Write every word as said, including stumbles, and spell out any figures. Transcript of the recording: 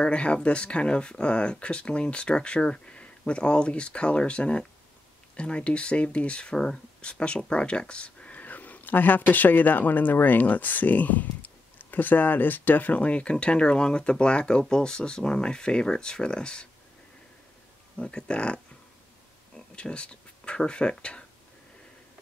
To have this kind of uh, crystalline structure with all these colors in it. And I do save these for special projects. I have to show you that one in the ring. Let's see, because that is definitely a contender along with the black opals. This is one of my favorites for this. Look at that. Just perfect.